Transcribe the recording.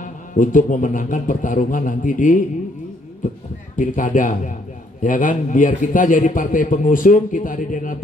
untuk memenangkan pertarungan nanti di pilkada. Ya kan, biar kita jadi partai pengusung, kita ada di dalam.